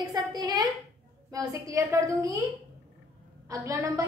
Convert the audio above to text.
देख सकते हैं, मैं उसे क्लियर कर दूंगी। अगला नंबर।